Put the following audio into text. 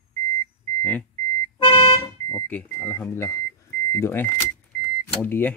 Okey, alhamdulillah. Hidup eh. Modi eh.